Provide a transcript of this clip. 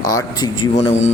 আর্থিক জীবনে।